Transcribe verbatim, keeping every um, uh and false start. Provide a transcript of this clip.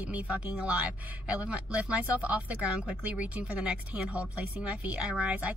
Me fucking alive. I lift, my, lift myself off the ground, quickly reaching for the next handhold, placing my feet. I rise. I